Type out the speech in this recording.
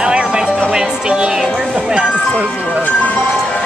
Everybody's in the West to you. Where's the West? Where's the West?